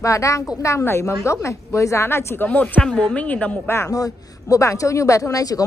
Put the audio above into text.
Và cũng đang nảy mầm gốc này, với giá là chỉ có 140.000 đồng một bảng thôi. Một bảng châu như bệt hôm nay chỉ có.